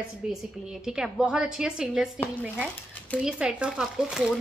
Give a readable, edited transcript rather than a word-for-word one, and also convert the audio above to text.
Basically है, ठीक है। बहुत अच्छी है, स्टेनलेस स्टील में है। तो ये सेट ऑफ आपको 4।